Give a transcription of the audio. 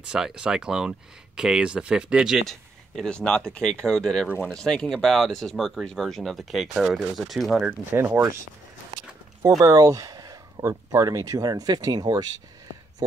Cyclone. K is the fifth digit. It is not the K code that everyone is thinking about. This is Mercury's version of the K code. It was a 210 horse, 4-barrel, or pardon me, 215 horse,